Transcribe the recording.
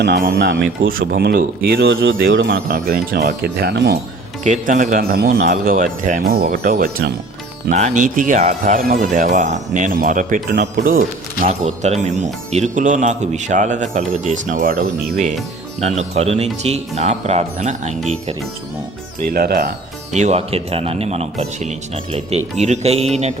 నామమున మీకు శుభములు. ఈరోజు దేవుడు మనకు అనుగ్రహించిన వాక్య ధ్యానము కీర్తనల గ్రంథము 4వ అధ్యాయము 1వ వచనము. నా నీతికి ఆధారమగు దేవా, నేను మొరపెట్టినప్పుడు నాకు ఉత్తరమిమ్ము. ఇరుకులో నాకు విశాలత కలుగజేసిన వాడవు నీవే. నన్ను కరుణించి నా ప్రార్థన అంగీకరించుము. ప్రియులారా, ఈ వాక్య ధ్యానాన్ని మనం పరిశీలించినట్లయితే ఇరుకైనటువంటి